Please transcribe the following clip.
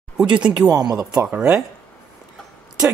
Who do you think you are, motherfucker, eh? Take